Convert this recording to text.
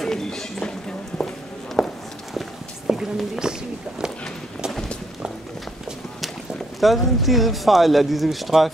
Sti grandissimi cavoli. Da sind diese Pfeiler, diese gestreiften.